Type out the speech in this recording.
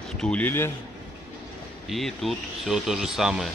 Втулили. И тут все то же самое.